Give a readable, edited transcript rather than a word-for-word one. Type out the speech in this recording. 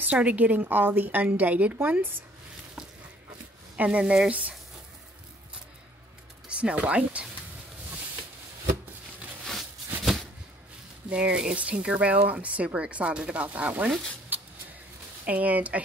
Started getting all the undated ones. And then there's Snow White. There is Tinkerbell. I'm super excited about that one. And a